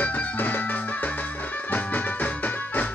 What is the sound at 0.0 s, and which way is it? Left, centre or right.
Music, left.